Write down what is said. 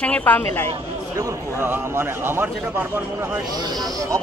সঙ্গে পা মেলায়? দেখুন, মানে আমার যেটা বারবার মনে হয়, সব।